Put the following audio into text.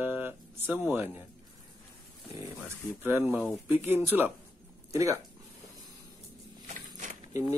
Semuanya. Nih, Mas Gibran mau bikin sulap. Ini Kak. Ini.